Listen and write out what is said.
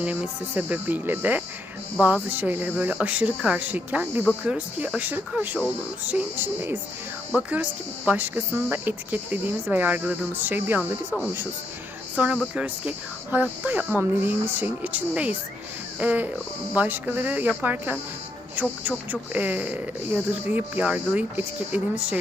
Sebebiyle de bazı şeylere böyle aşırı karşıyken bir bakıyoruz ki aşırı karşı olduğumuz şeyin içindeyiz. Bakıyoruz ki başkasında etiketlediğimiz ve yargıladığımız şey bir anda biz olmuşuz. Sonra bakıyoruz ki hayatta yapmam dediğimiz şeyin içindeyiz. Başkaları yaparken çok çok çok yadırgayıp, yargılayıp etiketlediğimiz şeyler.